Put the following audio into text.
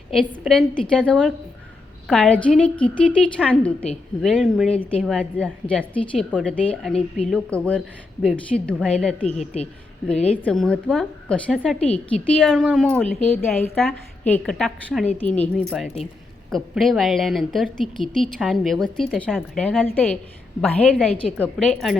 Apron तिच्याजवळ काळजीने किती ती छान धुते. वेळ मिळेल तेव्हा जास्तीचे पडदे आणि पिलो कवर, बेडशीट धुवायला ती घेते. वेळेचं महत्त्व कशासाठी किती अनमोल हे द्यायचा हे कटाक्षाने ती नेहमी पाळते. कपडे वाळल्यानंतर ती किती छान व्यवस्थित अशा घड्या घालते. बाहेर जायचे कपडे.